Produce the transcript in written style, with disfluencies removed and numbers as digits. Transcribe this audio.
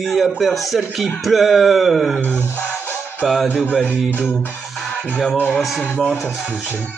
Il y a personne qui pleure. Badou badidou, viens mon renseignement sujet.